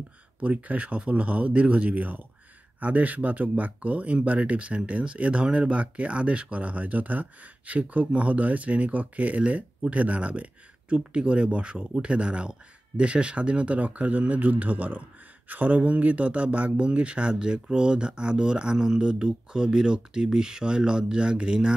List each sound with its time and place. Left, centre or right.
0.4 s speech: right